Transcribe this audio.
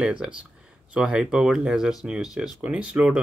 Lasers. So high powered లేజర్స్ని use చేసుకొని slow down.